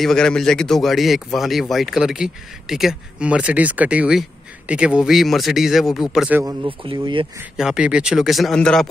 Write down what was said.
वगैरह मिल जाएगी। दो गाड़ी है, एक वहाँ वाइट कलर की, ठीक है, मर्सिडीज कटी हुई, ठीक है, वो भी मर्सिडीज है, वो भी ऊपर से रूफ खुली हुई है। यहाँ पे भी अच्छी लोकेशन, अंदर आपको।